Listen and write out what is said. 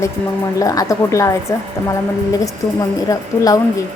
की मग म्हणलं आता कुठं लावायचं, तर मला म्हणलं लगेच तू मम्मी तू लावून घे.